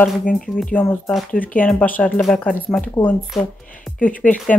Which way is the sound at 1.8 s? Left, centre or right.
Left.